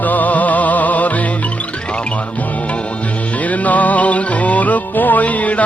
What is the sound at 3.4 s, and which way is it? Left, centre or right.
Music, left.